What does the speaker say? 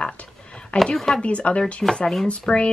I do have these other two setting sprays.